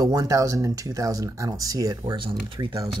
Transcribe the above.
The 1000 and 2000, I don't see it, whereas on the 3000,